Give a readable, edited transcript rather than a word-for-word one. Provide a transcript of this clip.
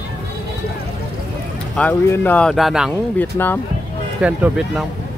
Are we in Da Nang, Vietnam? Central Vietnam.